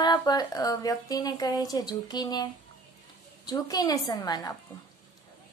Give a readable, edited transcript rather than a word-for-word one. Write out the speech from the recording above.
વ્યક્તિને કહે છે ઝૂકીને, ઝૂકીને સન્માન આપવું.